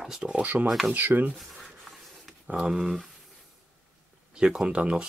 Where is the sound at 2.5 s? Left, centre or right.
Centre.